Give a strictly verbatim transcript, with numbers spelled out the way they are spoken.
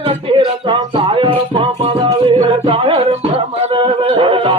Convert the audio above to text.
கட்டியிருந்தான் தாயாரம்மா மாதாவே. தாயாரம்மா மாதாவே.